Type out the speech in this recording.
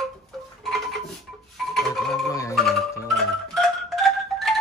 Oh, yang itu.